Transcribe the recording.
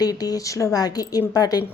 DTHలో వాగి important.